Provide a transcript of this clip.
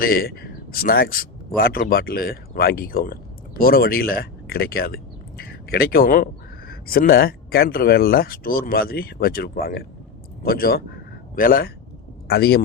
Snacks, water bottle வாங்கிக்கோங்க. போகிற வழியில் கிடைக்காது, கிடைக்கும். சின்ன கேன்டர் வேனில் ஸ்டோர் மாதிரி வச்சுருப்பாங்க. கொஞ்சம் விலை அதிகமாக.